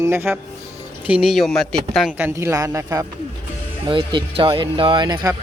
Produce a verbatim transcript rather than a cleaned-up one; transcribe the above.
นะครับ ที่นิยมมาติดตั้งกันที่ร้านนะครับ โดยติดจอ Android นะครับ